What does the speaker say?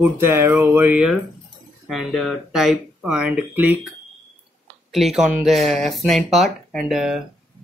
Put the arrow over here and type and click on the F9 part and.